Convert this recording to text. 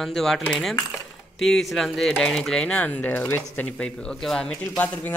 வந்து water line, பிவிசியில் வந்து drainage line and waste தண்ணி பைப்பு. ஓகேவா? மெட்டீரியல் பார்த்துருப்பீங்க.